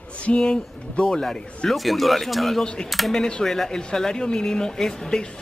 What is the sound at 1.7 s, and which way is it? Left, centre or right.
Speech, centre.